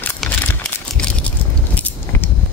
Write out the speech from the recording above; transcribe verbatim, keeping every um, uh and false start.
(no speech)